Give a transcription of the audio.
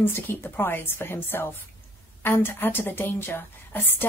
To keep the prize for himself. And to add to the danger, a